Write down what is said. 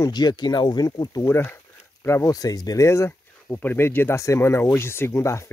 Um dia aqui na ovinocultura para vocês, beleza? O primeiro dia da semana hoje, segunda-feira.